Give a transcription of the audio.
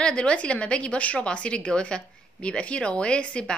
أنا دلوقتي لما باجي بشرب عصير الجوافة بيبقى فيه رواسب.